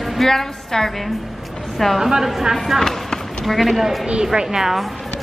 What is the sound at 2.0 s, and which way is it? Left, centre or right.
Speech, centre.